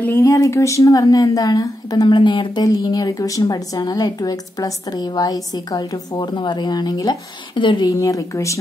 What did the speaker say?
Linear equation എന്ന് പറഞ്ഞാൽ എന്താണ്? ഇപ്പം നമ്മൾ നേരത്തെ ലീനിയർ ഇക്വേഷൻ പഠിച്ചാണ് അല്ലേ? 2x + 3y = 4 എന്ന് പറയുകയാണെങ്കിൽ ഇതൊരു ലീനിയർ ഇക്വേഷൻ.